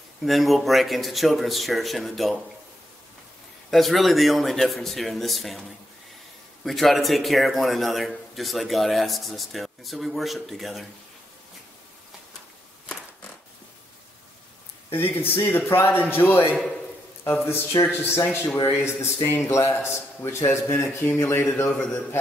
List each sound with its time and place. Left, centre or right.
0.2 s a man's voice: centre
3.7 s a man's voice: centre
14.9 s a man's voice: left
17.5 s a man's voice: left